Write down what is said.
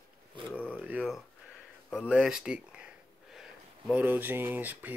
But yeah, elastic, Moto jeans,